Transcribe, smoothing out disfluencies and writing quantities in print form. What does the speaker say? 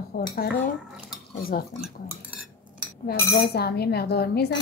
خرفه رو اضافه می‌کنیم و بازم یه مقدار می‌زنیم.